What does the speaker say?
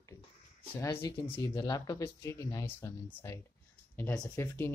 So as you can see, the laptop is pretty nice from inside. It has a 15